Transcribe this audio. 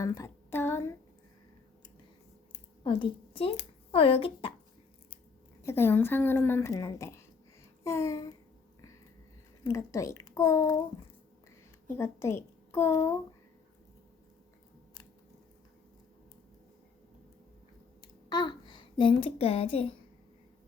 봤던 어딨지? 여기 있다. 제가 영상으로만 봤는데. 아, 이것도 있고 이것도 있고. 아, 렌즈 껴야지.